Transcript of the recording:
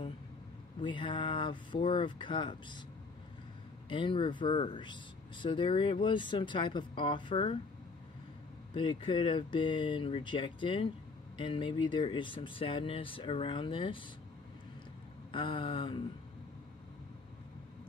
We have Four of Cups in reverse. So there was some type of offer, but it could have been rejected, and maybe there is some sadness around this.